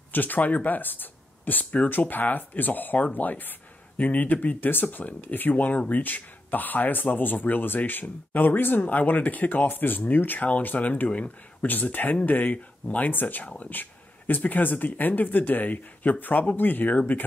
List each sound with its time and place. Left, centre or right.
0.1 s speech: left